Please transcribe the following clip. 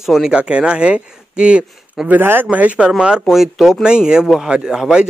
सोनी का कहना है कि विधायक महेश परमार कोई तोप नहीं है, वो हवाई।